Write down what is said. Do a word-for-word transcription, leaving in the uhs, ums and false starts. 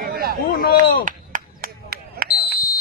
Uno.